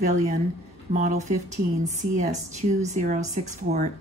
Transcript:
Model 15 CS2064.